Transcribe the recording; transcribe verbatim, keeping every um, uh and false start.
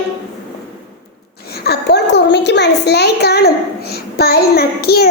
അപ്പോൾ കുറുമിക്ക് മനസ്സിലായി കാണും, പാൽ നക്കിയ.